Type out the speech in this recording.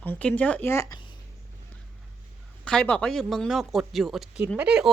ของกินเยอะแยะ ใครบอกว่าอยู่เมืองนอกอดอยู่อดกินไม่ได้อด